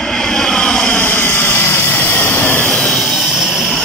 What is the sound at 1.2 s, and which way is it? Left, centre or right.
Vehicle, left.